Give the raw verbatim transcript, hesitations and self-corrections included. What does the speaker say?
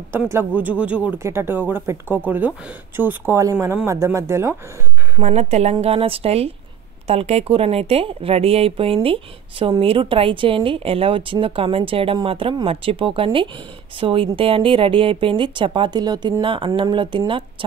మొత్తం ఇట్లా గుజు గుజు ఉడికేటట్టుగా కూడా పెట్టుకోకూడదు, చూసుకోవాలి మనం మధ్య మధ్యలో. మన తెలంగాణ స్టైల్ తలకాయ కూరనైతే రెడీ అయిపోయింది. సో మీరు ట్రై చేయండి, ఎలా వచ్చిందో కామెంట్ చేయడం మాత్రం మర్చిపోకండి. సో ఇంతే అండి, రెడీ అయిపోయింది. చపాతీలో తిన్నా అన్నంలో తిన్నా.